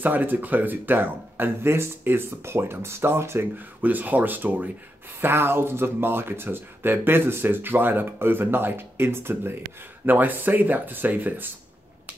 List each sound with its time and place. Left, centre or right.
0.0 s speech: right
3.5 s speech: right